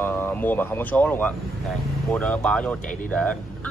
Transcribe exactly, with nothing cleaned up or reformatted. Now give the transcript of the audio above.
Mua mà không có số luôn á. Này, mua đỡ bỏ vô chạy đi để.